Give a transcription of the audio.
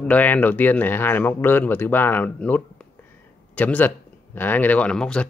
Đơn đầu tiên này, hai là móc đơn và thứ ba là nốt chấm giật. Đấy, người ta gọi là móc giật.